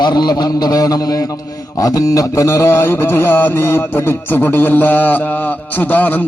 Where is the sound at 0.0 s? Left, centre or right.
Left.